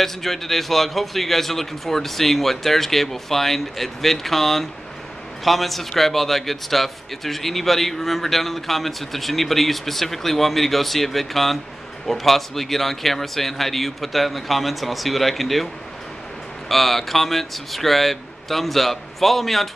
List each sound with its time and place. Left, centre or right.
0.0 s a man's voice: centre